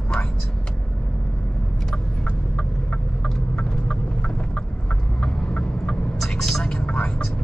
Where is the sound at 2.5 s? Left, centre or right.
Centre.